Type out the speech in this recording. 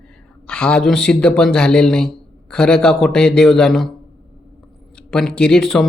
हा अजून सिद्ध पण झालेला नाही. खरं का खोटं हे देव जाणो. पण किरीट सोमय्या.